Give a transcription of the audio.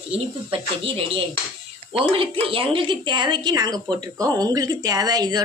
இனிப்பு பச்சடி ரெடி ஆயிடுச்சு. உங்களுக்கு எங்களுக்கு தேவைக்கு நாங்கள் போட்டிருக்கோம். உங்களுக்கு தேவை இதோட.